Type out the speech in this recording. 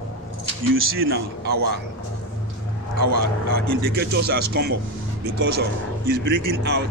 You see now our indicators has come up because of it's bringing out.